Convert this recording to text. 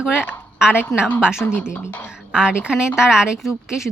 ঠাকুরের আরেক নাম বাসন্তী দেবী। আর এখানে তার আরেক রূপকে।